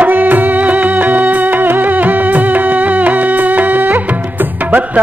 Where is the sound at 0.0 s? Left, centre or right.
Right.